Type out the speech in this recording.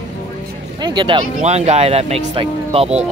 I didn't get that one guy that makes like bubble